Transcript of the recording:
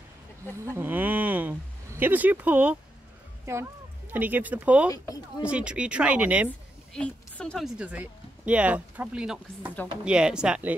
Give us your paw. Go on. Can he give the paw? Is he training him? Sometimes he does it. Yeah. But probably not because he's a dog. Yeah, exactly.